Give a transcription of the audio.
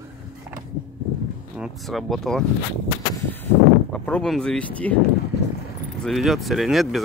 Вот, сработало. Попробуем завести. Заведется или нет без